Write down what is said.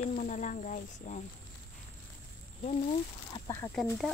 Mo na lang guys, yan. Yan oh, napakaganda.